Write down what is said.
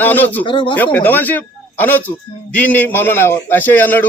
అనొచ్చు, పెద్ద మనిషి అనొచ్చు. దీన్ని మన అశయ్ అన్నాడు.